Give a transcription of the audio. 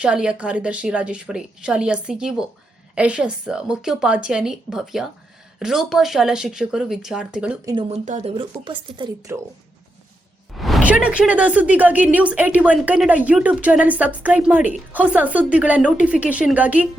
ಶಾಲೆಯ ಕಾರ್ಯದರ್ಶಿ ರಾಜೇಶ್ವರಿ, ಶಾಲೆಯ ಸಿಇಒ ಯಶಸ್, ಮುಖ್ಯೋಪಾಧ್ಯಾಯಿನಿ ಭವ್ಯ, ರೂಪಾ, ಶಾಲಾ ಶಿಕ್ಷಕರು, ವಿದ್ಯಾರ್ಥಿಗಳು ಇನ್ನು ಮುಂತಾದವರು ಉಪಸ್ಥಿತರಿದ್ದರು. ಕ್ಷಣ ಕ್ಷಣದ ಸುದ್ದಿಗಾಗಿ News 81 Kannada YouTube channel subscribe ಮಾಡಿ. ಹೊಸ ಸುದ್ದಿಗಳ ನೋಟಿಫಿಕೇಶನ್ಗಾಗಿ.